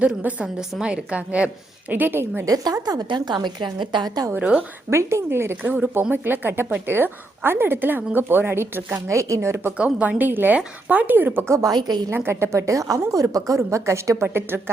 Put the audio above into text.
ரொம்ப சந்தோஷமா இருக்காங்க. இதே டைம் வந்து தாத்தாவை தான் காமிக்கிறாங்க. தாத்தா ஒரு பில்டிங்கில் இருக்கிற ஒரு பொம்மைக்குள்ள கட்டப்பட்டு அந்த இடத்துல அவங்க போராடிட்டு இருக்காங்க. இன்னொரு பக்கம் வண்டியில் பாட்டி ஒரு பக்கம் வாய் கையெல்லாம் கட்டப்பட்டு அவங்க ஒரு பக்கம் ரொம்ப கஷ்டப்பட்டுட்டு இருக்காங்க.